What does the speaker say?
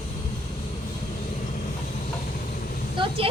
তো।